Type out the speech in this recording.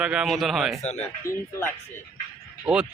টাকা মতন হয়। 3 লাগছে। ও।